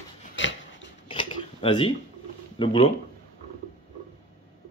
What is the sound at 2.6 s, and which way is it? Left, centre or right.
Speech, centre.